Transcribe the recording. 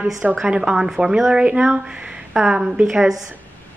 He's still kind of on formula right now because